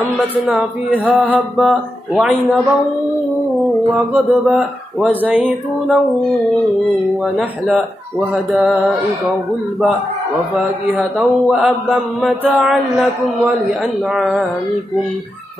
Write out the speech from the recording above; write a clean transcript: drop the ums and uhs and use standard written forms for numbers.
وأنبتنا فيها هبا وعنبا وقضبا وزيتونا ونحلا وحدائق غلبا وفاكهة وأبا متاعا لكم ولأنعامكم.